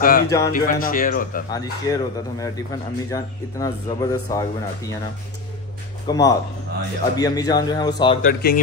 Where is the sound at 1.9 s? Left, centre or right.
Centre.